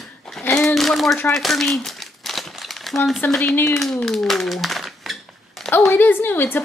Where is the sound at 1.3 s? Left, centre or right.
Centre.